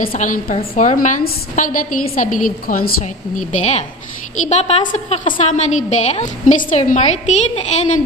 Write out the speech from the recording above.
Sa kanilang performance pagdating sa Believe concert ni Belle. Iba pa sa makakasama ni Belle, Mr. Martin and